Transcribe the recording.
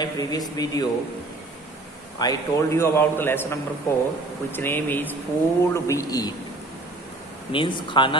Previous video, I told you about the lesson number 4, which name is Food We Eat, means khana.